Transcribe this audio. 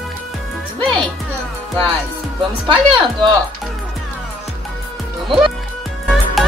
Muito bem. Vai. Vamos espalhando, ó. Vamos lá.